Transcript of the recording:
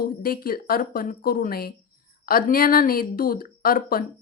देखील अर्पण करू नये. अज्ञानाने दूध अर्पण.